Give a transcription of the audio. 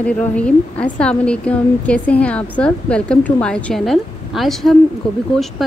रहीम। अस्सलाम वालेकुम, कैसे हैं आप सब? Welcome to my channel. आज हम गोभी गोश्त।